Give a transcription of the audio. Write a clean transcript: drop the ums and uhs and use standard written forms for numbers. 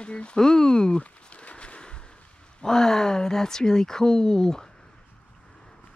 Ooh. Whoa, that's really cool.